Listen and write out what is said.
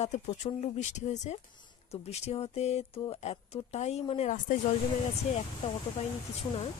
রাতে প্রচণ্ড বৃষ্টি হয়েছে, তো বৃষ্টি হওয়াতে তো এতটাই মানে রাস্তায় জল জমে গেছে, একটা অটো পাইনি কিছু না।